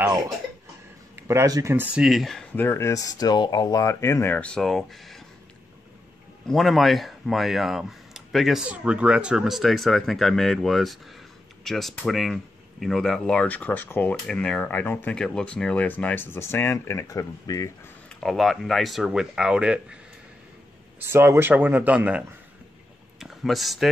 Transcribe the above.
Out. But as you can see, there is still a lot in there. So one of my biggest regrets or mistakes that I think I made was just putting, you know, that large crushed coal in there. I don't think it looks nearly as nice as the sand, and it could be a lot nicer without it. So I wish I wouldn't have done that. Mistake.